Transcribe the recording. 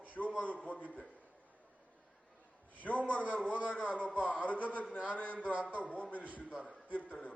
ಶಿವಮೊಗ್ಗಕ್ಕೆ ಹೋಗಿದ್ದೆ. ಶಿವಮೊಗ್ಗದಲ್ಲಿ ಹೋದಾಗ ಅಲ್ಲೊಬ್ಬ ಅರಗದ ಜ್ಞಾನೇಂದ್ರ ಅಂತ ಹೋಮ್ ಮಿನಿಸ್ಟರ್ ಇದ್ದಾನೆ, ತೀರ್ಥಹಳ್ಳಿ.